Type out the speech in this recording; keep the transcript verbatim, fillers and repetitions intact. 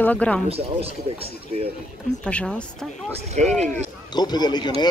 Килограмм. Muss ausgewechselt werden. Пожалуйста. Das Training ist Gruppe der Legionäre.